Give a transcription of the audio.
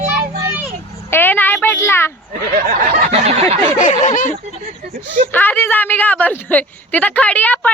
ए, नाही पेटला. आधीच आम्ही घाबरतोय. तिथं खडिया.